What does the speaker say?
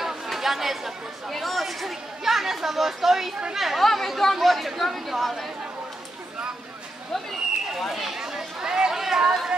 Ja ne znam ko sam. Ja ne znam, stoji ispred mene. Ovo me Dominik, Dominik.